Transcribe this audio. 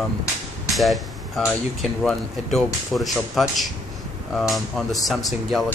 that you can run Adobe Photoshop Touch on the Samsung.